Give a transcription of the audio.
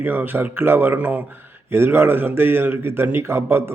சர்க்கிளாக வரணும், எதிர்கால சந்ததியினருக்கு தண்ணி காப்பாற்றணும்.